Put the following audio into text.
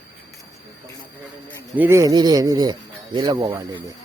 นี่เด้ นี่เด้ นี่เด้ เห็นแล้วบ่ว่านี่ นี่